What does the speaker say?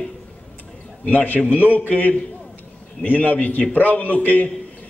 Наші внуки і навіть і правнуки.